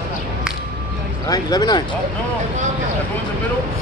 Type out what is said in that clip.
Right, 11-9. No. I go in the middle.